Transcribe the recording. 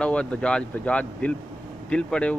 हुआ दजाज दजाज दिल दिल पड़े।